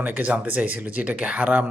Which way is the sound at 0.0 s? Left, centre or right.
Right.